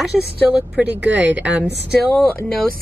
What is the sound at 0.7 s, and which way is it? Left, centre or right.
Speech, centre.